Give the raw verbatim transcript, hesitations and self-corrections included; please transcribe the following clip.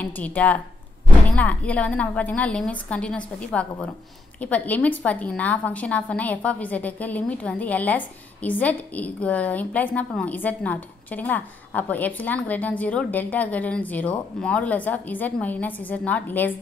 Theta, சரிங்களா? இதில் வந்து நம்ம பார்த்தீங்கன்னா லிமிட்ஸ் கண்டினியூஸ் பற்றி பார்க்க போகிறோம். இப்போ லிமிட்ஸ் பார்த்தீங்கன்னா ஃபங்க்ஷன் ஆஃப் என்ன எஃப் ஆஃப் இசட்டுக்கு லிமிட் வந்து LS Z implies என்ன பண்ணுவோம்? இசட் not, சரிங்களா? அப்போ epsilon greater zero, delta greater zero, modulus of z minus z naught less.